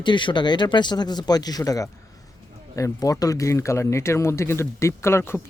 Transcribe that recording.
3500 টাকা, এটার প্রাইসটা থাকতেছে 3500 টাকা। Bottle green colour, নেটের মধ্যে কিন্তু ডিপ কালার খুব।